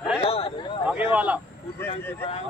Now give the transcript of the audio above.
आगे वाला।